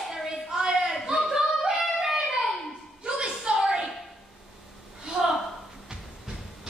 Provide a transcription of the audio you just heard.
There is. I heard you. Well, go away, Raymond! You'll be sorry.